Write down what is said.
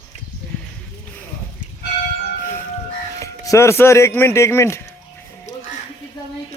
Sir, sir, एक minute, एक minute.